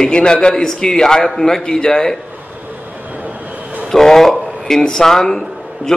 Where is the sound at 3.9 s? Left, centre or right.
Centre.